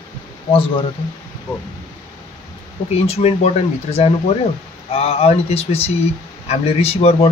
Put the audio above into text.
पज गर त। हो। ओके, इन्स्ट्रुमेन्ट बटनभित्र जानु पऱ्यो। अनि त्यसपछि हामीले रिसिभर।